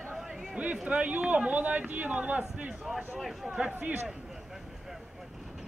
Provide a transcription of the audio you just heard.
Вы втроем, он один, он вас здесь как фишки.